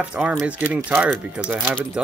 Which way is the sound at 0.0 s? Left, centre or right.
Centre.